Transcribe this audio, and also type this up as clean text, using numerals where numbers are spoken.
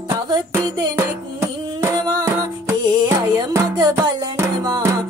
තව තිදෙනෙක් ඉන්නවා, ඒ අය මග බලනවා.